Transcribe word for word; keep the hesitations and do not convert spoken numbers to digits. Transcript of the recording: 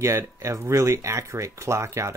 Get a really accurate clock out.